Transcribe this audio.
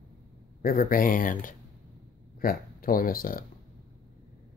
Rubber band. Crap, totally messed up.